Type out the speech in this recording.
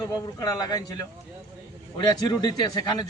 বাবুর কাড়া লাগাইছিল ওড়িয়া চিরুডিতে, সেখানে।